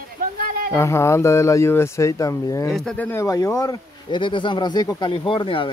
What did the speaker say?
Ajá, anda de la USA también. Este es de Nueva York, este es de San Francisco, California.